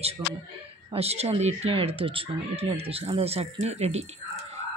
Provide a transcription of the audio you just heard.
வச்சுக்கோங்க. வச்சுட்டு அந்த இட்லியும் எடுத்து வச்சுக்கோங்க. இட்லியும் எடுத்து வச்சு அந்த சட்னி ரெடி.